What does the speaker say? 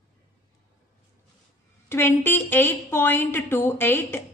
28.28.